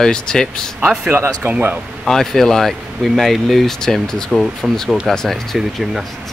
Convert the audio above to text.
Those tips. I feel like that's gone well. I feel like we may lose Tim to the school from the school calisthenics to the gymnastics.